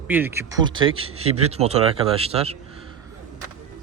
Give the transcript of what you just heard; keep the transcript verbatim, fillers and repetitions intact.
bir iki PureTech hibrit motor arkadaşlar.